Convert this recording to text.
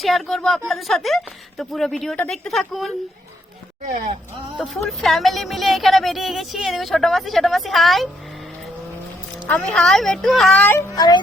Share করব আপনাদের সাথে, তো পুরো ভিডিওটা দেখতে থাকুন। তো ফুল ফ্যামিলি মিলে এখানে বেরিয়ে গেছি। এদিকে ছোট মাসি, ছোট মাসি হাই, আমি হাই, বেটু হাই, আর এই।